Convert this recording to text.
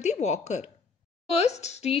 The walker. First, read.